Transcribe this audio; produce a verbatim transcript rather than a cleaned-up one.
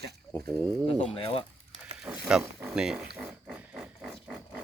โอ้โห ผสมแล้วอะ ครับนี่